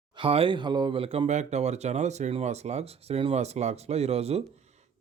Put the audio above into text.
Hi, hello, welcome back to our channel Srinivas vlogs. Srinivas లాగ్స్లో ఈరోజు